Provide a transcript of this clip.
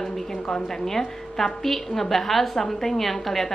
Bikin kontennya, tapi ngebahas something yang kelihatan.